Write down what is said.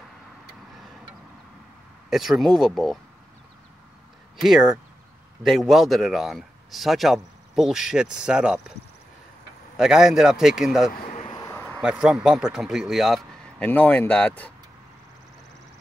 It's removable. Here, they welded it on. Such a bullshit setup. Like, I ended up taking my front bumper completely off, and knowing that.